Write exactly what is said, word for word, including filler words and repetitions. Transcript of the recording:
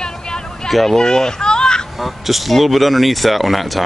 Got a little, uh, just a little bit underneath that one that time.